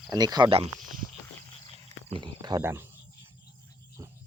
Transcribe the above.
อันนี้ข้าวดำ นี่ข้าวดำ